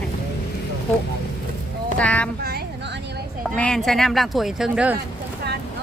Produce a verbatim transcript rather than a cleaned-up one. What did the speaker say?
โอ้ ตาม ไปเนาะอันนี้ไว้ใส่ แม่นใช้น้ำล้างถ้วยเทิงเด้อ เครื่องซัน